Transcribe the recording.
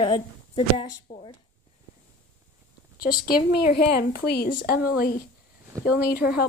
The dashboard. Just give me your hand, please, Emily. You'll need her help.